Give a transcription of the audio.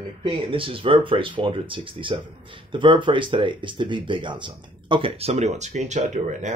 Nick P, and this is verb phrase 467. The verb phrase today is to be big on something. Okay, somebody wants screenshot, do it right now.